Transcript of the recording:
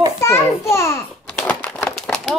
Sound it.